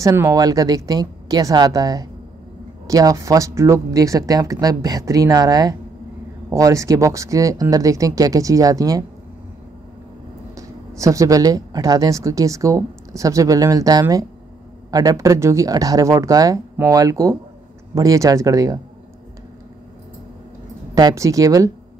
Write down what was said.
Mobile का देखते हैं कैसा आता है। क्या फर्स्ट लुक देख सकते हैं आप, कितना बेहतरीन आ रहा है। और इसके बॉक्स के अंदर देखते हैं क्या क्या चीज़ आती हैं। सबसे पहले हटाते हैं इसको कि इसको सबसे पहले मिलता है हमें अडेप्टर, जो कि 18 वाट का है, मोबाइल को बढ़िया चार्ज कर देगा। टाइप सी केबल।